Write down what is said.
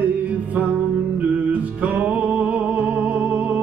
Founders call.